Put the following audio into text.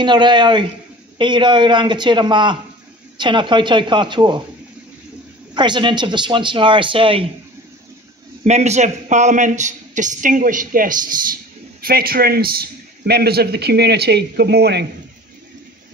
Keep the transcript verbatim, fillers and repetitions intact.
Reo, i rau rangatira mā, tēnā koutou katoa. President of the Swanson R S A, Members of Parliament, distinguished guests, veterans, members of the community, good morning.